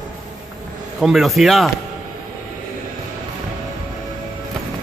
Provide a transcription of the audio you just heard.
Con velocidad.